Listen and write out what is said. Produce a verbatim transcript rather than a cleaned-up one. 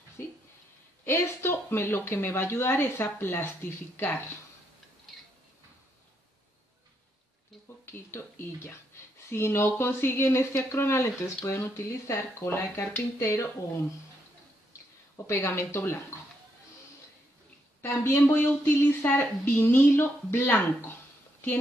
¿Sí? Esto me, lo que me va a ayudar es a plastificar. Un poquito y ya. Si no consiguen este acronal, entonces pueden utilizar cola de carpintero o, o pegamento blanco. También voy a utilizar vinilo blanco.